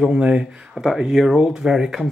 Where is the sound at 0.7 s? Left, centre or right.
Centre.